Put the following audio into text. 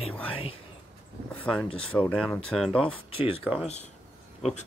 Anyway, the phone just fell down and turned off. Cheers, guys. Looks